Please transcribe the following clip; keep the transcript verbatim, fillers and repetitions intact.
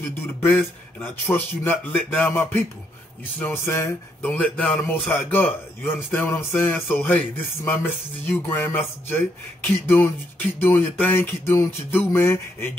To do the best, and I trust you not to let down my people. You see what I'm saying? Don't let down the Most High God. You understand what I'm saying? So, hey, this is my message to you, Grandmaster Jay. Keep doing, keep doing your thing. Keep doing what you do, man. And